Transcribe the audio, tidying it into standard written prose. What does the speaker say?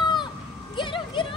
Get up, get up.